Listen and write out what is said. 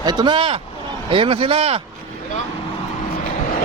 Ito na! Ayan na sila!